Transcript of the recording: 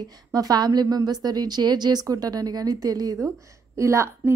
మా ఫ్యామిలీ మెంబర్స్తో నేను షేర్ చేసుకుంటానని కానీ తెలియదు. ఇలా నేను.